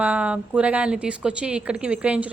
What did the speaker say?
కూరగాయల్ని తీసుకొచ్చి ఇక్కడికి విక్రయించడం.